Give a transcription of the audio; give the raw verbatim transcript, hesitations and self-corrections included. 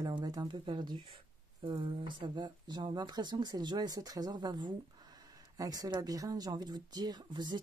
Là, on va être un peu perdu. Euh, ça va. J'ai l'impression que cette joie et ce trésor va vous, avec ce labyrinthe, j'ai envie de vous dire, vous